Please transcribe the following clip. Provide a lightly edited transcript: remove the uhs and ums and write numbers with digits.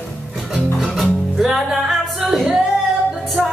Right now I'm so hypnotized.